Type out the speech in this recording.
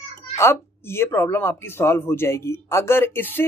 अब ये प्रॉब्लम आपकी सॉल्व हो जाएगी। अगर इससे